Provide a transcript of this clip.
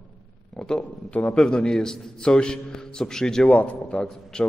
No to na pewno nie jest coś, co przyjdzie łatwo, tak?